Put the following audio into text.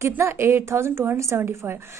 कितना? 8275।